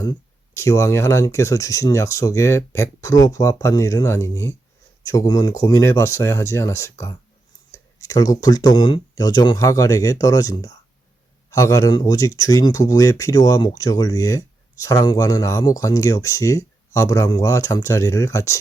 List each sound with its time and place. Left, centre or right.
0.0 s speech: centre